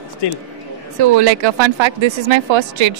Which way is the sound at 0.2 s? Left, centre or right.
Left.